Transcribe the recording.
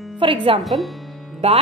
For example, bat.